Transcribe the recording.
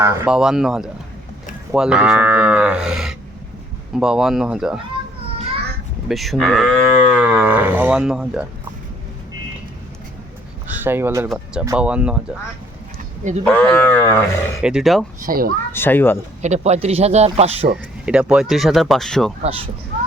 52,000। Quality সম্পন্ন, 52,000। বেশ সুন্দর, 52,000। শাহিওয়ালের বাচ্চা, 52,000। এই দুটো। এ দুটাও সাইওয়াল। শাহিওয়াল। এটা 35,500। এটা 35,500। 500।